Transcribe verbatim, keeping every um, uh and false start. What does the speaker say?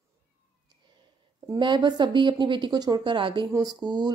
मैं बस अभी अपनी बेटी को छोड़कर आ गई हूँ स्कूल।